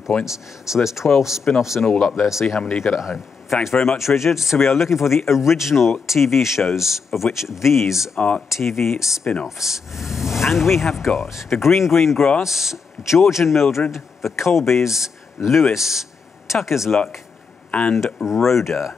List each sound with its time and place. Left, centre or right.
0.2 s speech: centre
8.2 s speech: centre
8.5 s speech: centre
15.7 s a sound: centre
16.5 s speech: centre
17.6 s speech: centre
17.9 s speech: centre